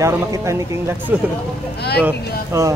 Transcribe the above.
Aron makita ni King Lux. Ay, King Lux. Oh.